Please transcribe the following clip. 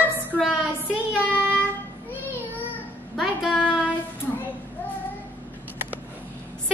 Subscribe. See ya. Bye guys.